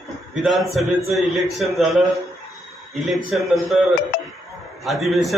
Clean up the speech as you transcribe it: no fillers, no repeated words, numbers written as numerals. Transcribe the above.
विधानसभेचं इलेक्शन झालं, इलेक्शन नंतर अधिवेशन.